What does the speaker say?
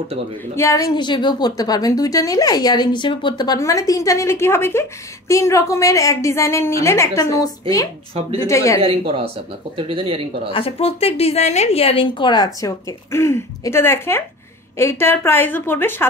পড়তে পারবে এগুলো। ইয়ারিং হিসেবেও পড়তে পারবেন। দুইটা নিলে ইয়ারিং হিসেবে পড়তে পারবেন, মানে তিনটা নিলে কি হবে কি, তিন রকমের এক ডিজাইনের নিলেন, একটা নোজ পিন, সব ডিজাইনের ইয়ারিং করা আছে আপনার, প্রত্যেক ডিজাইন ইয়ারিং করা আছে। আচ্ছা, প্রত্যেক ডিজাইনের ইয়ারিং করা আছে। ওকে, এটা দেখেন, এইটার প্রাইসও পড়বে।